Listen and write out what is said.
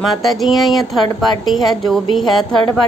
माता जी हैं या थर्ड पार्टी है, जो भी है, थर्ड पार्टी।